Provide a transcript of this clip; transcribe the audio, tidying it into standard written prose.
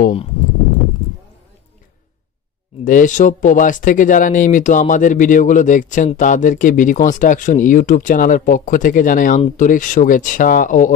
দেশ ও প্রবাস থেকে যারা নিয়মিত আমাদের ভিডিওগুলো দেখছেন তাদেরকে বিডি কনস্ট্রাকশন ইউটিউব চ্যানেলের পক্ষ থেকে জানাই আন্তরিক শুভেচ্ছা ও।